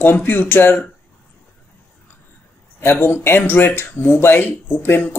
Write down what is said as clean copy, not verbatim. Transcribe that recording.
Computer এবং Android mobile open.